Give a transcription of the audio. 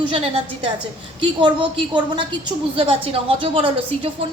এনার্জিতে আছে, কি করব কি করব না কিচ্ছু বুঝতে পারছি না, হযবরল।